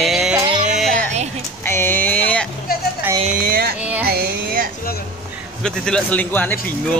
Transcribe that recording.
Gue didelok selingkuhane bingung.